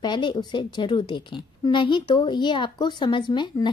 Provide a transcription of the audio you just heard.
पहले उसे जरूर देखें, नहीं तो ये आपको समझ में नहीं।